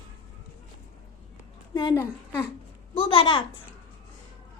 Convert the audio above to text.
Nerede? Heh. Bu Berat.